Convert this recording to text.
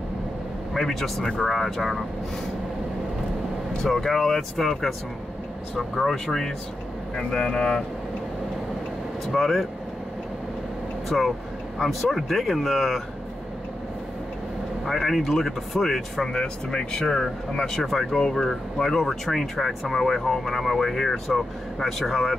Maybe just in the garage, I don't know. So got all that stuff, got some groceries, and then that's about it. So I'm sort of digging the, I need to look at the footage from this to make sure. I'm not sure if I go over, well, I go over train tracks on my way home and on my way here, so I'm not sure how that